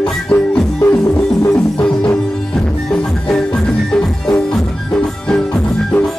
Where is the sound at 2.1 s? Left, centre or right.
Centre.